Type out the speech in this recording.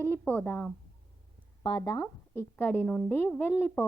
వెళ్ళిపోదాం. పద, ఇక్కడి నుండి వెళ్ళిపో.